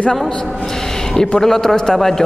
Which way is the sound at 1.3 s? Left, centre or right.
Centre.